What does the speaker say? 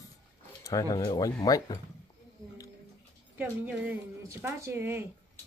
Hai thằng ấy oánh mạnh. Cho mình nhiều này chỉ bao nhiêu.